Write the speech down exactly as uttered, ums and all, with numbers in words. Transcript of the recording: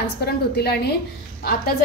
Transparent होतील आणि आता.